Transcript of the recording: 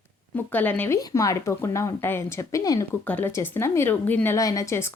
ముక్కలు అనేవి మాడిపోకుండా ఉంటాయని చెప్పి నేను కుక్కర్లో చేస్తున్నా. మీరు గిన్నెలో అయినా చేసుకో.